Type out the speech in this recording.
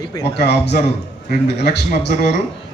ఒక అబ్జర్వర్, రెండు election observer.